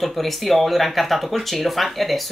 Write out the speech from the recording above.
Il polistirolo era incartato col cellophane e adesso